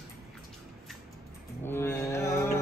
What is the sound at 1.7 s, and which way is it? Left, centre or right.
Speech, centre.